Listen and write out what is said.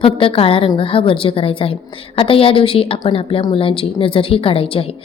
फक्त काळा रंग हा वर्ज्य करायचा आहे. आता या दिवशी आपण आपल्या मुलांची नजरही काढायची आहे.